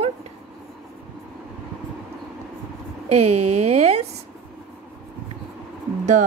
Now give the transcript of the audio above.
Is the